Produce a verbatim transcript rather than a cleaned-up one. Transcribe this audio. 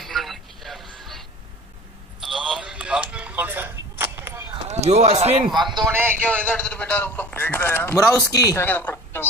யோ அஸ்வின். வந்தோனே எங்கேயோ இதை எடுத்துட்டு போயிட்டாரு ப்ரோ. கேக்குதாயா? முராவ்ஸ்கி. கேக்குது ப்ரோ.